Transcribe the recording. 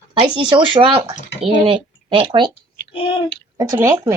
I see so shrunk. You make me. It's make me.